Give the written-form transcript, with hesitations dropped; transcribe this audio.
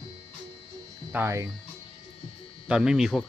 ตาย ตอนไม่มีพวก